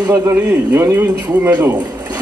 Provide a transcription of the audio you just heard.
참가자들의 연이은 죽음에도.